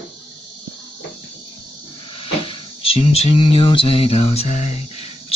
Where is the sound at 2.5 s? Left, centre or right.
Left.